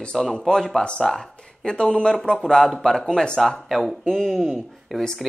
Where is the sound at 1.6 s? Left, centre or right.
Left.